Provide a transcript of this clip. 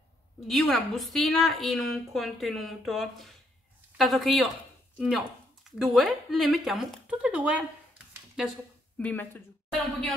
Di una bustina in un contenuto. Dato che io ne ho due, le mettiamo tutte e due. Adesso vi metto giù. Un pochino.